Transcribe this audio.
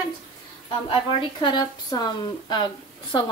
I've already cut up some cilantro.